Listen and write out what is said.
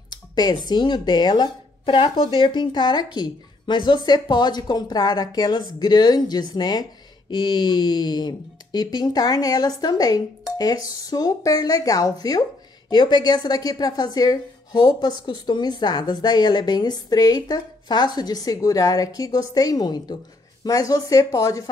Pezinho dela pra poder pintar aqui. Mas você pode comprar aquelas grandes, né? E pintar nelas também. É super legal, viu? Eu peguei essa daqui pra fazer roupas customizadas. Daí ela é bem estreita, fácil de segurar aqui, gostei muito. Mas você pode